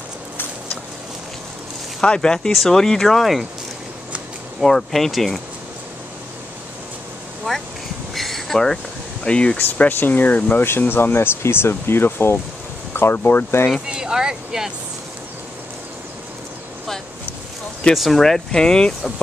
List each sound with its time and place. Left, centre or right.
2.0 s speech: centre
4.6 s speech: centre
7.5 s speech: centre
8.1 s a sound: centre
9.2 s speech: centre
9.8 s speech: left
13.8 s speech: centre
17.9 s speech: centre